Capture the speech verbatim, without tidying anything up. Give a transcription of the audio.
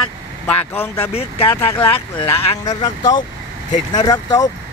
Bà con ta biết cá thát lát là ăn nó rất tốt, thịt nó rất tốt.